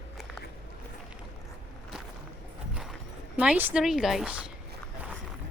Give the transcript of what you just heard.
Nice diri, guys.